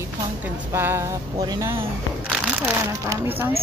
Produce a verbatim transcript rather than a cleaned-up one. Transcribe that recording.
Pumpkins five forty-nine. Okay, I done found me some.